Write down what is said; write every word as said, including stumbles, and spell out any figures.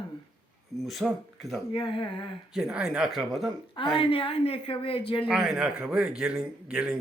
Musa Kıdal. Ya he he. Yine aynı akrabadan Aynı aynı akrabaya gelin. Aynı akrabaya gelin gelin.